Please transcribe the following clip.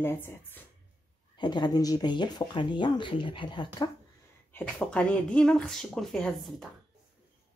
هذه غادي نجيبها هي الفوقانيه، نخليها بحال هكا، حيت الفوقانيه ديما ما خصش يكون فيها الزبدة.